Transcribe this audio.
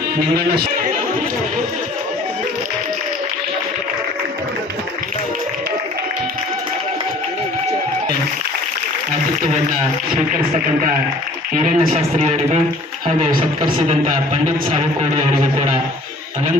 ನಿಂಗಣ್ಣ ಆತಿಥ್ಯವನ್ನ ಸ್ವೀಕರಿಸ್ತಕ್ಕಂಥ ಈರಣ್ಣ ಶಾಸ್ತ್ರಿಯವರಿಗೂ ಹಾಗೂ ಸತ್ಕರಿಸಿದಂಥ ಪಂಡಿತ್ ಸಾವುಕೋಡಿ ಅವರಿಗೂ ಕೂಡ ಅನಂತ.